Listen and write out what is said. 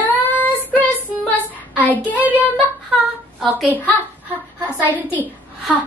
Last Christmas, I gave you my heart. Okay, ha, ha, ha, silent T. Ha.